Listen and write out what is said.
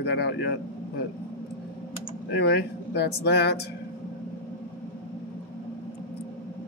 That out yet, but anyway, that's that.